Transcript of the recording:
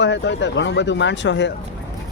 હે તોય તો ઘણું બધું માણસો છે.